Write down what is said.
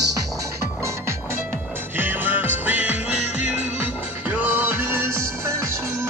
He loves being with you. You're his special.